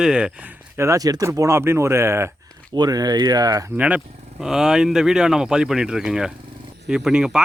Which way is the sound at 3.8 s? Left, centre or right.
Right.